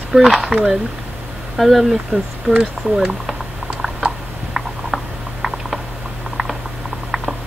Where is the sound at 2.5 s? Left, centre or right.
Right.